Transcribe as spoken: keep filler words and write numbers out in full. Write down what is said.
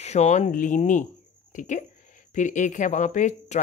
Shawn लीनी, ठीक है। फिर एक है वहाँ पे।